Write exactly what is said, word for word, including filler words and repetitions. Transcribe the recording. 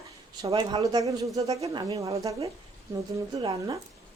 সবাই ভালো থাকেন, সুস্থ থাকেন। আমি ভালো থাকলে নতুন নতুন রান্না।